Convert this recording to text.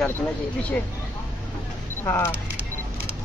अर्चना जी पीछे। हाँ।